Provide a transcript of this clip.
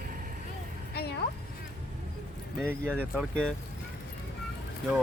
બે ગયા છે તડકે. જો.